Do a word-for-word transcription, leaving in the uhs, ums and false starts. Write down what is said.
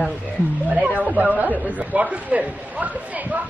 But I don't know if it was. Walk the snake. Walk the snake. Walk.